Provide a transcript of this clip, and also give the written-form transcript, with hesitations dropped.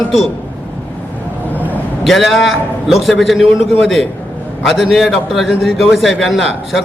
परंतु गेल्या लोकसभेच्या निवडणुकीमध्ये आदरणीय डॉक्टर राजेंद्र गवई साहेब यांना शरद